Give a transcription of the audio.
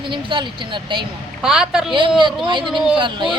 5 నిమిషాలు ఇచ్చినారు టైం. పాత్రలు 5 నిమిషాల్లో.